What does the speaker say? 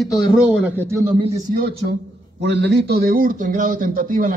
De robo en la gestión 2018, por el delito de hurto en grado de tentativa en la